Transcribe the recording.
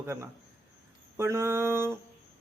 लोकांना. पण.